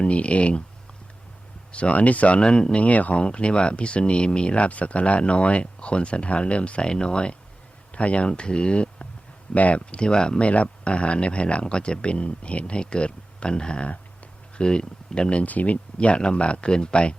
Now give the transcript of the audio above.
ณีเอง ส่วนอันที่สองนั้นในแง่ของที่ว่าภิกษุณีมีลาภสักการะน้อย คนศรัทธาเลื่อมใสน้อย ถ้ายังถือ แบบที่ว่าไม่รับอาหารในภายหลังก็จะเป็นเหตุให้เกิดปัญหา คือดำเนินชีวิตยากลำบากเกินไป